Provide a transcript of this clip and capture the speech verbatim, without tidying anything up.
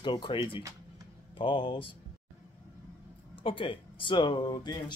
Go crazy. Pause. Okay, so then.